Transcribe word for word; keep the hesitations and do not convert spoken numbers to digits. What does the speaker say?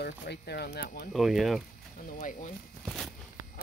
Right there on that one. Oh yeah. On the white one.